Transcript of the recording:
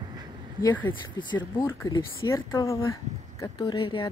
Ехать в Петербург или в Сертолово, которое рядом.